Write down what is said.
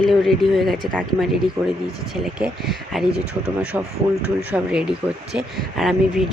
ছেলেও রেডি হয়ে গেছে, কাকিমা রেডি করে দিয়েছে ছেলেকে। আর এই যে ছোটো মা সব ফুল টুল সব রেডি করছে, আর আমি।